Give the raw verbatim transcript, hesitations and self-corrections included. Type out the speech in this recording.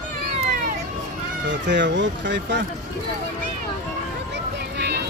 אתה רוצה ירוק, חיפה?